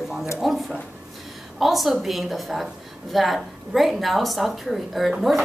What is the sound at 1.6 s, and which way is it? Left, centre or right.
A woman's voice, centre.